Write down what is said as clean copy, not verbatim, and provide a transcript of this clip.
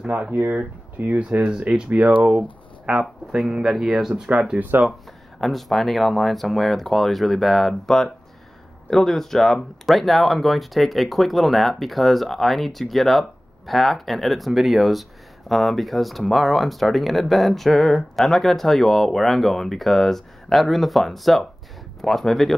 Not here to use his HBO app thing that he has subscribed to, so I'm just finding it online somewhere. The quality is really bad, but it'll do its job. Right now I'm going to take a quick little nap because I need to get up, pack, and edit some videos because tomorrow I'm starting an adventure. I'm not going to tell you all where I'm going because that would ruin the fun. So watch my video.